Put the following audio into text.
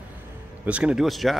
But it's going to do its job.